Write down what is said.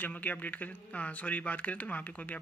जम्मू की अपडेट करें, सॉरी बात करें तो वहाँ पे कोई भी।